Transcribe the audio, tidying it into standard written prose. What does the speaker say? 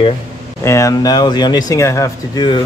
And now the only thing I have to do